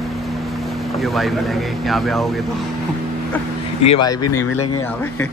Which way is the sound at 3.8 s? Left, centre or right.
Centre.